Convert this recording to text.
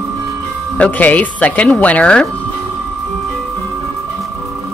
Okay, second winner.